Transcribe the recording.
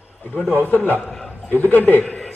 ఇటువంటి అవసరంలా. ఎందుకంటే